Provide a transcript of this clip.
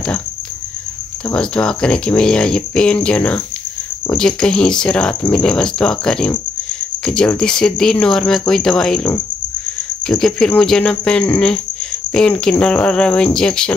तो बस दुआ करें कि मेरा ये पेन जो ना मुझे कहीं से राहत मिले। बस दुआ कर रही हूँ कि जल्दी से दिन और मैं कोई दवाई लूँ, क्योंकि फिर मुझे ना पेन किलर वाला इंजेक्शन।